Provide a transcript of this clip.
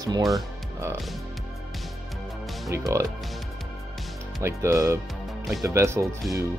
More, what do you call it? Like the vessel to